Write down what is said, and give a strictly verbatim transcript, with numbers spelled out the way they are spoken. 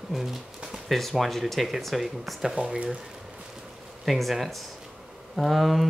And they just wanted you to take it so you can stuff all your things in it. Um.